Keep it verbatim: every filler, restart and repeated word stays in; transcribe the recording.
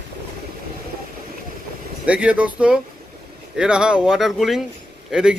देखिए दोस्तों, ये रहा वाटर कूलिंग, ये देखिए।